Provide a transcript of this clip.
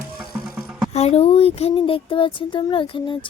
আর ওইখানে দেখতে পাচ্ছ তোমরা, ওইখানে হচ্ছে।